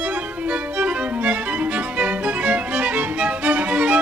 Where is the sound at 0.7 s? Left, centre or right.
Right.